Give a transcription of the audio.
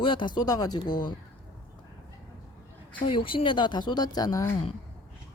뭐야, 다 쏟아가지고. 저 욕심내다가 다 쏟았잖아.